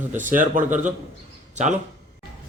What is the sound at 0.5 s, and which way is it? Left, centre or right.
Speech, right.